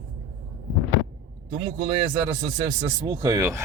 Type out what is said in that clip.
Тому, коли я зараз оце все слухаю,